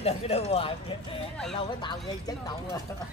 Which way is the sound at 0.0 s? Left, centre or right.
Centre.